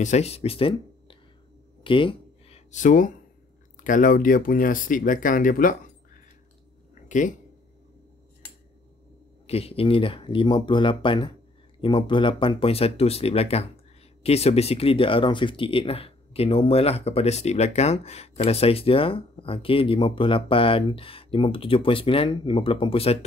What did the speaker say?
Size piston. Okay. So kalau dia punya slip belakang dia pula. Okay. Okay, ini dah 58 lah. 58.1 slip belakang. Okay, so basically dia around 58 lah. Okay, normal lah kepada slip belakang. Kalau size dia, okay, 58, 57.9, 58.1.